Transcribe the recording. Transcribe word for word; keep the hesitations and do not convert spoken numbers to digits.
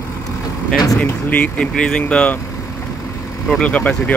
hence incre- increasing the total capacity.